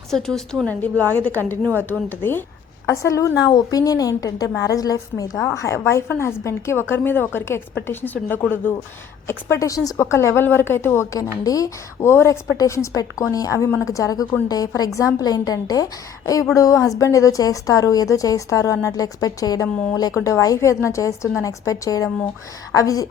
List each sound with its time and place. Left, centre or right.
0.1 s a woman's voice: centre
0.7 s speech: left
2.8 s a woman's voice: left
3.3 s a woman's voice: left
5.5 s a woman's voice: left
11.4 s a woman's voice: left
12.0 s a woman's voice: left